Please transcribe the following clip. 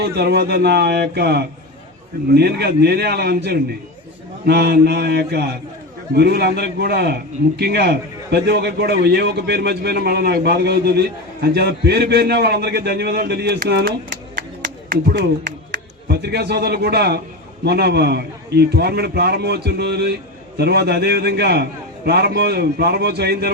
తర్వాత నా యొక్క నేను కాదు, నేనే అలా అనుచరుణ్ణి. నా యొక్క గురువులందరికీ కూడా, ముఖ్యంగా ప్రతి ఒక్కరికి కూడా ఏ ఒక్క పేరు మర్చిపోయినా మళ్ళీ నాకు బాధ కలుగుతుంది. అంచేత పేరు పేరున వాళ్ళందరికీ ధన్యవాదాలు తెలియజేస్తున్నాను. ఇప్పుడు పత్రికా సోదరులు కూడా మొన్న ఈ టోర్నమెంట్ ప్రారంభోత్సవం రోజు తర్వాత అదేవిధంగా ప్రారంభోత్సవం అయిన తర్వాత.